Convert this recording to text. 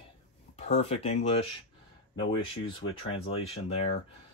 Perfect English, no issues with translation there.